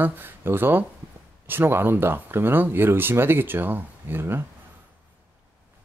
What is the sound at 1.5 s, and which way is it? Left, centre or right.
Speech, right.